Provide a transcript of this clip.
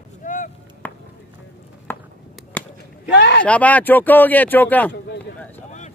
शाबाश, चौका हो गया, चौका।